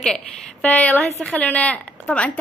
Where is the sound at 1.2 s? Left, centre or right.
Left.